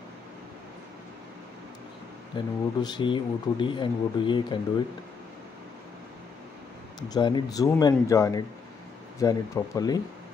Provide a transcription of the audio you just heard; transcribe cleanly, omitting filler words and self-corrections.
Then O to C, O to D and O to A, you can do it. Join it, zoom and join it properly.